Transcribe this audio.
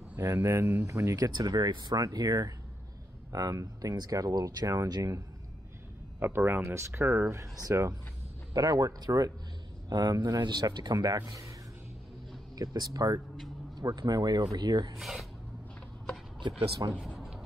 And then when you get to the very front here, things got a little challenging up around this curve. So, but I worked through it. Then I just have to come back, get this part, work my way over here, get this one.